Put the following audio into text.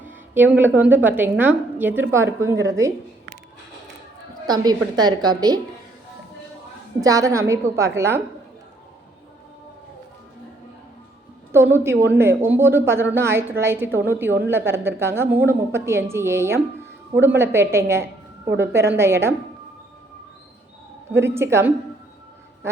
இவங்களுக்கு வந்து பார்த்திங்கன்னா எதிர்பார்ப்புங்கிறது தம்பி இப்படித்தான் இருக்கா. அப்படி ஜாதக அமைப்பு பார்க்கலாம். 91 9/11/1991 பிறந்திருக்காங்க. 3:35 AM, உடுமலைப்பேட்டைங்க ஒரு பிறந்த இடம். விருச்சிகம்.